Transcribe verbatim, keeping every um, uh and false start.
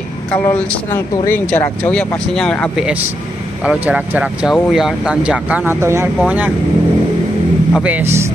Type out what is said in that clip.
Kalau senang touring jarak jauh ya pastinya A B S. Kalau jarak-jarak jauh ya tanjakan atau ya pokoknya A B S.